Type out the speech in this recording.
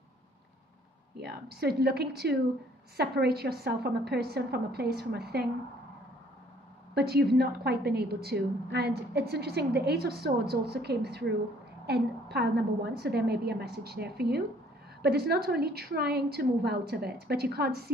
Yeah, so looking to separate yourself from a person, from a place, from a thing, but you've not quite been able to. And it's interesting, the Eight of Swords also came through in pile number one, so there may be a message there for you. But it's not only trying to move out of it, but you can't see.